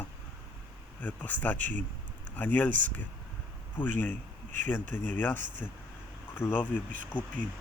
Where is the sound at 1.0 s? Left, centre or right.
Left.